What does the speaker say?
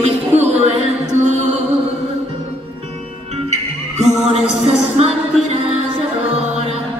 Mi juventud, con estas máquinas de ahora.